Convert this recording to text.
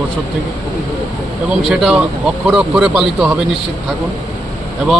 বছর থেকে, এবং সেটা অক্ষরে অক্ষরে পালিত হবে, নিশ্চিত থাকুন। এবং